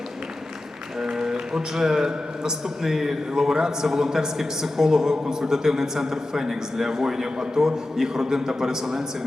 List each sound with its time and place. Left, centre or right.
0.9 s a man's voice: centre